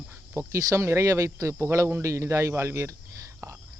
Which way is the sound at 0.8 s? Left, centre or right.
Right.